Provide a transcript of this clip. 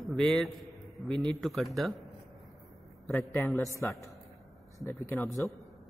Where we need to cut the rectangular slot, so that we can observe.